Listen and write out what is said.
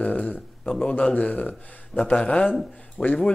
pardon, dans la parade. Voyez-vous,